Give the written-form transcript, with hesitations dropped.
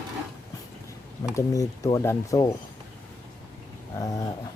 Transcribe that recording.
มันจะมีตัวดันโซ่